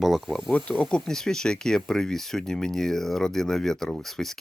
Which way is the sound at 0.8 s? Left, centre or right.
Centre.